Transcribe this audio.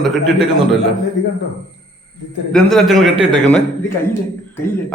കെട്ടിയിട്ടേക്കുന്നുണ്ടല്ലോ. ഇത് കണ്ടോ? ഇതെന്തിനാ അച്ഛങ്ങൾ കെട്ടിയിട്ടേക്കുന്നത്? ഇത് കയ്യില്.